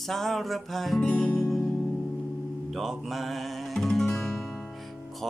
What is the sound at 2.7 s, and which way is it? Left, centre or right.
Music, centre.